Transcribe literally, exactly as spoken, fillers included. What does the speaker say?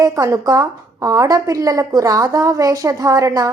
కనుక ఆడపిల్లలకు రాధా వేషధారణ.